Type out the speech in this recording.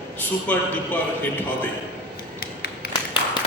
Super duper hit হবে।